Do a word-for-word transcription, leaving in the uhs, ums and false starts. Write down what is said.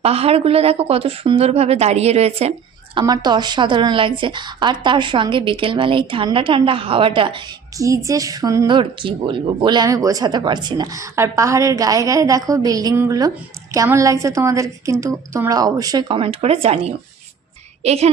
পাহাড়গুলো দেখো কত সুন্দরভাবে দাঁড়িয়ে রয়েছে, আমার তো অসাধারণ লাগছে। আর তার সঙ্গে বিকেলবেলা এই ঠান্ডা ঠান্ডা হাওয়াটা কী যে সুন্দর, কি বলবো বলে আমি বোঝাতে পারছি না। আর পাহাড়ের গায়ে গায়ে দেখো বিল্ডিংগুলো কেমন লাগছে তোমাদের, কিন্তু তোমরা অবশ্যই কমেন্ট করে জানিও। এখানে।